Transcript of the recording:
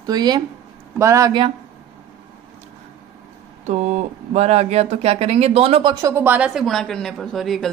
तो ये 12 आ गया, तो 12 आ गया। तो क्या करेंगे, दोनों पक्षों को 12 से गुणा करने पर, सॉरी।